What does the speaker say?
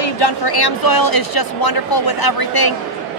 You've done for AMSOIL is just wonderful with everything.